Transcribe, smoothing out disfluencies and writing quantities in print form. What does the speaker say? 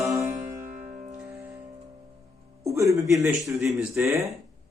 Bu bölümü birleştirdiğimizde.